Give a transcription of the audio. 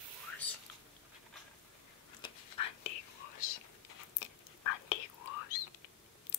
Antiguos, antiguos.